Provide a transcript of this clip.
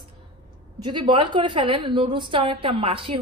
যদি বয়েল করে ফেলেন নুডলসটা অনেকটা মাসি।